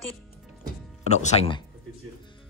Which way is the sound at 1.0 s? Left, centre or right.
Left.